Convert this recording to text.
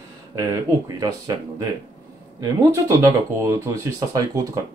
多くいらっしゃるので、もうちょっとなんかこう、年下最高とか。